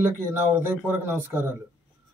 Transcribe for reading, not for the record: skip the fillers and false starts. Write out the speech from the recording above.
నా హృదయపూర్వక నమస్కారాలు.